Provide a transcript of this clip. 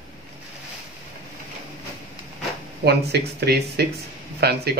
1636 fancy.